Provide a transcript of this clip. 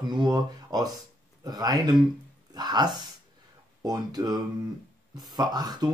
Nur aus reinem Hass und Verachtung.